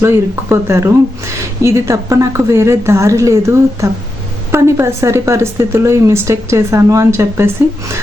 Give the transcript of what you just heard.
ఇరుక్కుపోతారు. ఇది తప్ప నాకు వేరే దారి లేదు, తప్పని సరి పరిస్థితుల్లో ఈ మిస్టేక్ చేశాను అని చెప్పేసి.